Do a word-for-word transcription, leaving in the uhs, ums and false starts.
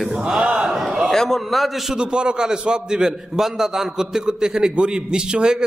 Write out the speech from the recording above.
এমন না যে শুধু পরকালে সওয়াব দিবেন, বান্দা দান করতে করতে এখানে গরিব নিঃস্ব হয়ে গেছে।